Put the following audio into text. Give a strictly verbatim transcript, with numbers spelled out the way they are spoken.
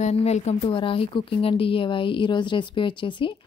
And welcome to Varahi cooking and D I Y. ఈరోజు recipe వచ్చేసి